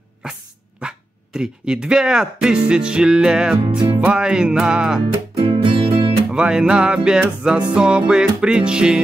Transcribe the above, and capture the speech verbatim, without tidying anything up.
Раз, два, три. И две тысячи лет война, война без особых причин.